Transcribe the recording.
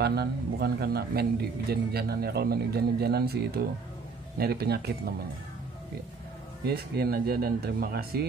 Bukan karena main di hujan-hujanan ya. Kalau main hujan-hujanan sih itu nyari penyakit namanya. Ya, sekian aja dan terima kasih.